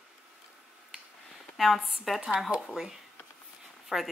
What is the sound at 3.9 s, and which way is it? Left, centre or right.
Speech, centre.